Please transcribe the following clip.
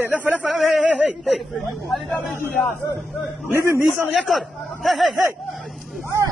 Left, left, hey, hey, hey, hey. Leave him, he's on record. Hey, hey, hey.